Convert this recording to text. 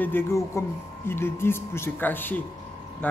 Degré ou comme ils le disent pour se cacher.